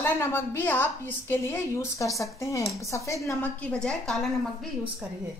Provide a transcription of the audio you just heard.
काला नमक भी आप इसके लिए यूज़ कर सकते हैं, सफ़ेद नमक की बजाय काला नमक भी यूज़ करिए।